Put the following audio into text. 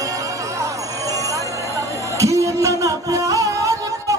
कि इतना प्यार।